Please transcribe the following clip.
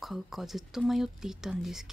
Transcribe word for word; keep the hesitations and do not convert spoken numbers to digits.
買うかずっと迷っていたんですけ